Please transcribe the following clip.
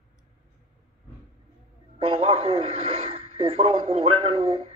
Pa ovako, u prvom poluvremenu.